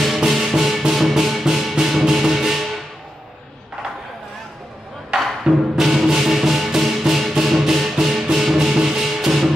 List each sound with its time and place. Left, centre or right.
0.3 s music: centre
5.4 s music: centre